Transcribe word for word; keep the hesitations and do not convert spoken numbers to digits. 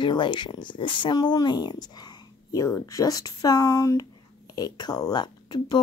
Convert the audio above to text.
Congratulations, this symbol means you just found a collectible.